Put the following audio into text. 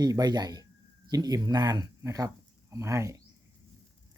ใบใหญ่ กินอิ่มนานนะครับ เอามาให้